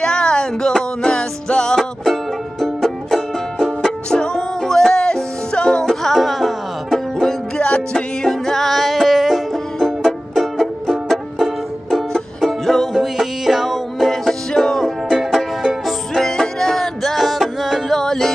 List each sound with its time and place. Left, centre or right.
0.0 s music: centre
2.6 s music: centre
3.8 s music: centre
5.0 s music: left
5.8 s music: centre
7.5 s music: left
8.3 s music: centre
9.8 s music: centre
11.9 s music: centre
15.6 s music: centre
16.1 s music: centre
17.8 s music: centre